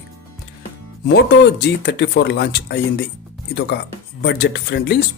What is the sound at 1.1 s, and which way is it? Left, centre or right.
Speech, left.